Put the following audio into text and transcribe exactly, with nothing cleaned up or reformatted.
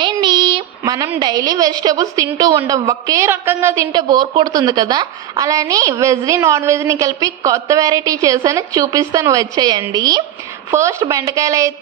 అండి, మనం daily vegetables తింటూ ఉంటాం. ఒకే రకంగా తింటే బోర్ కొడుతుంది కదా. అలానే వెజ్ని నాన్ వెజ్ని కలిపి కొత్త వెరైటీ చేశాను, చూపిస్తాను, వచ్చేయండి. ఫస్ట్ బెండకాయలు అయితే.